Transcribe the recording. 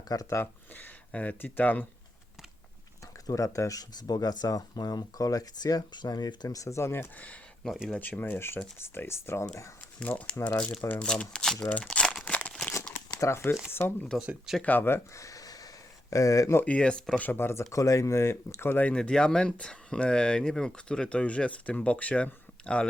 Karta Titan, która też wzbogaca moją kolekcję, przynajmniej w tym sezonie. No i lecimy jeszcze z tej strony. No, na razie powiem Wam, że trafy są dosyć ciekawe. No i jest, proszę bardzo, kolejny, kolejny diament. Nie wiem, który to już jest w tym boksie, ale.